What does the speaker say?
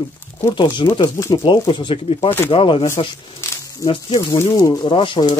Kur tos žinutės bus nuplaukusios į patį galą, nes tiek žmonių rašo ir.